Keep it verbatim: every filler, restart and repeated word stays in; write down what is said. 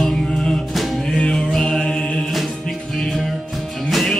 May your eyes be clear, and may your